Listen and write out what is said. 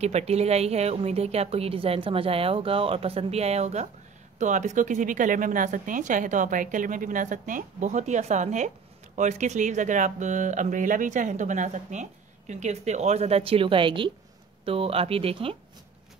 की पट्टी लगाई है। उम्मीद है कि आपको ये डिज़ाइन समझ आया होगा और पसंद भी आया होगा। तो आप इसको किसी भी कलर में बना सकते हैं, चाहे तो आप वाइट कलर में भी बना सकते हैं, बहुत ही आसान है। और इसकी स्लीव्स अगर आप अम्ब्रेला भी चाहें तो बना सकते हैं, क्योंकि उससे और ज़्यादा अच्छी लुक आएगी। तो आप ये देखें।